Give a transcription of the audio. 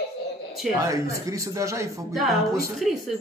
Ce? Aia e scrisă deja, e făcută, da, e compusă? Scrisă.